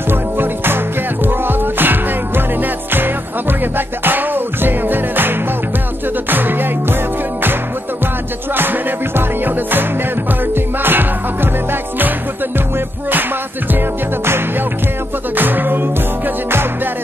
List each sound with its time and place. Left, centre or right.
0.1 s music: right
6.3 s music: right
8.5 s music: right
13.7 s music: right